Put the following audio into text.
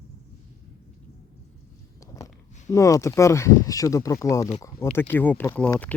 Ну, а тепер щодо прокладок. Отакі го прокладки.